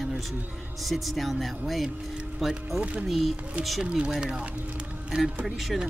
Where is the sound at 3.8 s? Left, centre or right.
Centre.